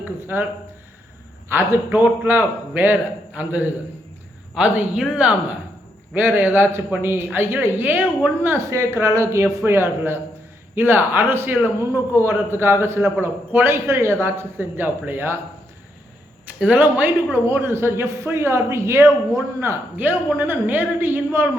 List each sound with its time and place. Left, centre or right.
0.0 s speech: right
1.5 s a man's voice: right
8.4 s a man's voice: right
16.6 s a man's voice: centre